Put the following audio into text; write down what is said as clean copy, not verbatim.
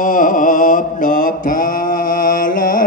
บนอบทาละ